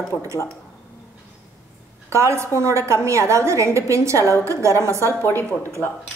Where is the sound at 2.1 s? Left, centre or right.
Right.